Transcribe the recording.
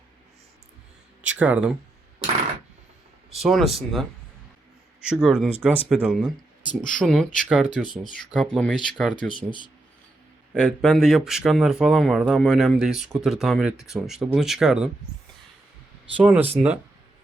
Çıkardım. Sonrasında şu gördüğünüz gaz pedalının şunu çıkartıyorsunuz. Şu kaplamayı çıkartıyorsunuz. Evet, bende yapışkanlar falan vardı ama önemli değil. Scooter'ı tamir ettik sonuçta. Bunu çıkardım. Sonrasında